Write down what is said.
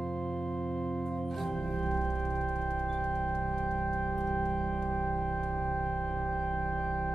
(no speech)